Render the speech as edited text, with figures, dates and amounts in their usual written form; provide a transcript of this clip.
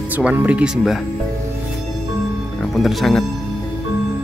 Sowan mriki, Simbah. Ngapunten sanget.